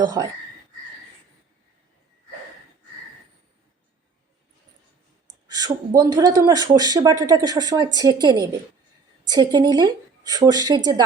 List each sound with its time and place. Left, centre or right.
0.0 s speech: centre
5.5 s speech: centre